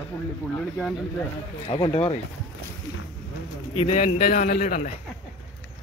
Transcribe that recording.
പുള്ളി വിളിക്കാൻ അത് കൊണ്ടേ പറയും. ഇത് എന്റെ ചാനലിൽ ഇടണ്ടേ?